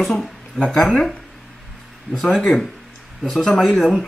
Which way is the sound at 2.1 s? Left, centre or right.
Centre.